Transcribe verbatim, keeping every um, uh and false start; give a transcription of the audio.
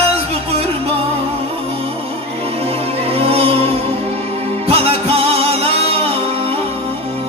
Ez bi qurban kala kala.